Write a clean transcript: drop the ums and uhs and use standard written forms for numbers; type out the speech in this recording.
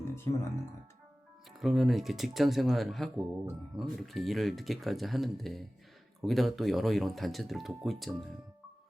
힘을 얻는 것 같아요. 그러면은 이렇게 직장 생활을 하고 이렇게 일을 늦게까지 하는데 거기다가 또 여러 이런 단체들을 돕고 있잖아요.